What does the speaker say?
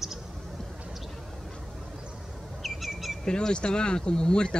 Pero estaba como muerta.